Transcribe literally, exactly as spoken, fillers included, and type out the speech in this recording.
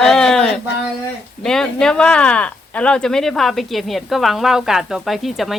อ สบายเลย แม้แม้ว่าเราจะไม่ได้พาไปเก็บเห็ดก็หวังว่าโอกาสต่อไปพี่จะมา